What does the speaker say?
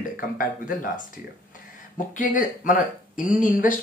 Compared with the last year. ముఖ్యంగా మనం ఇన్ని ఇన్వెస్ట్